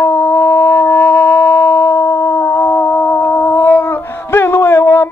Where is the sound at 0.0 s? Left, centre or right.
Left.